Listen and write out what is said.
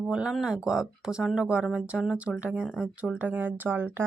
বললাম না, প্রচণ্ড গরমের জন্য চুলটাকে জলটা।